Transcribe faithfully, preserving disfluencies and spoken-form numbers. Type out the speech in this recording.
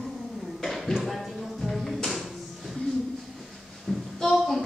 Compartimos todos. Todos.